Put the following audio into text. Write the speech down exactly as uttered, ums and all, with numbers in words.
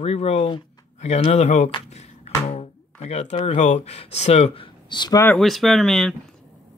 Reroll. I got another Hulk. I got a third Hulk. So, Spider with Spider-Man,